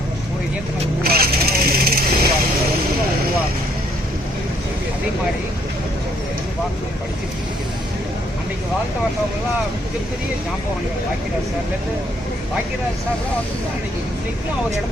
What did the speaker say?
ஒரு இயக்குனர் உருவாகணும், ஒரு உருவாகணும், ஒரு உருவாகணும். அதே மாதிரி பார்த்து படிச்சிருக்கீங்க. அன்றைக்கி வாழ்த்த வந்தவங்களாம் மிகப்பெரிய ஜாம்பவான்கள். பாக்கியராஜ் சார்லேருந்து, பாக்கியராஜ் சார்லாம் வந்து அன்றைக்கி இன்றைக்கும் அவர் இடம்.